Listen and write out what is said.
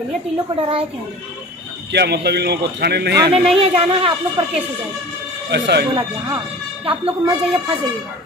लिए, तो इन लोग को डराए थे हम। क्या मतलब इन लोगों को थाने नहीं जाना है, आप लोग पर केस हो जाएगा ऐसा बोला गया। हाँ, कि आप लोग मत जाइए, फंस जाइएगा।